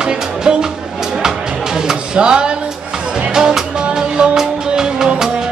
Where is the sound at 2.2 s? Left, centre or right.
Right.